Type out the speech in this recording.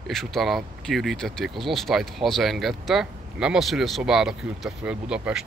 És utána kiürítették az osztályt, hazaengedte, nem a szülőszobára küldte föl Budapest.